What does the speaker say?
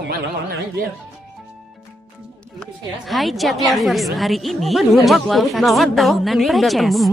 Hai cat lovers, hari ini jadwal vaksin tahunan Preces.